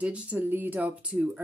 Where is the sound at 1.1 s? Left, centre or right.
Right.